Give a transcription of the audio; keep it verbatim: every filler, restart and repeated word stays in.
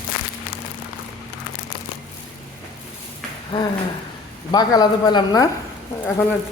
হ্যাঁ, বাকালা তো পেলাম না এখন।